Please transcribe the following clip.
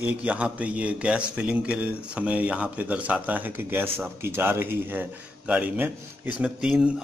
एक यहाँ पे ये गैस फिलिंग के समय यहाँ पे दर्शाता है कि गैस आपकी जा रही है गाड़ी में। इसमें तीन।